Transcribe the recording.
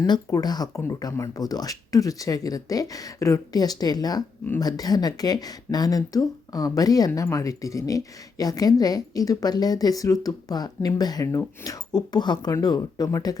ಅನ್ನಕ್ಕೆ ಕೂಡ ಹಾಕ್ಕೊಂಡು ಊಟ ಮಾಡ್ಬೋದು, ಅಷ್ಟು ರುಚಿಯಾಗಿರುತ್ತೆ. ರೊಟ್ಟಿ ಅಷ್ಟೇ ಇಲ್ಲ, ಮಧ್ಯಾಹ್ನಕ್ಕೆ ನಾನಂತೂ ಬರೀ ಅನ್ನ ಮಾಡಿಟ್ಟಿದ್ದೀನಿ. ಯಾಕೆಂದರೆ ಇದು ಪಲ್ಯದ ಹೆಸರು ತುಪ್ಪ, ನಿಂಬೆಹಣ್ಣು, ಉಪ್ಪು ಹಾಕ್ಕೊಂಡು ಟೊಮೆಟೊ.